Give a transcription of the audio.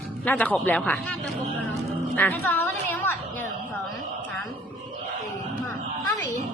น่าจะครบแล้วค่ะ น่าจะครบแล้วเนาะ อ่ะ ในซองก็จะมีทั้งหมดหนึ่งสองสามสี่ห้าห้าสี